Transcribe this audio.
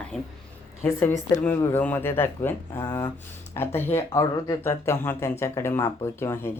आहे. हे सविस्तर मी व्हिडिओमध्ये दाखवेन. आता हे ऑर्डर देतात तेव्हा त्यांच्याकडे मापं किंवा हे.